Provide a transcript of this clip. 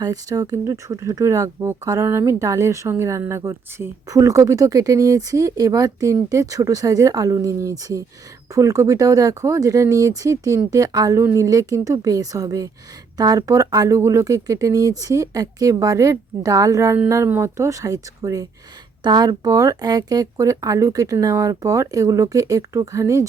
সাইজটাও কিন্তু ছোটো ছোটো রাখবো, কারণ আমি ডালের সঙ্গে রান্না করছি। ফুলকপি তো কেটে নিয়েছি, এবার তিনটে ছোটো সাইজের আলু নিয়ে নিয়েছি। ফুলকপিটাও দেখো যেটা নিয়েছি, তিনটে আলু নিলে কিন্তু বেশ হবে। তারপর আলুগুলোকে কেটে নিয়েছি একেবারে ডাল রান্নার মতো সাইজ করে। তারপর এক এক করে আলু কেটে নেওয়ার পর এগুলোকে একটুখানি।